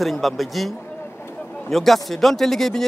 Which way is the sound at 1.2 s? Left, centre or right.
Left.